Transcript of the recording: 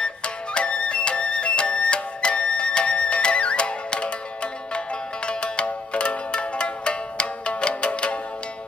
(no speech)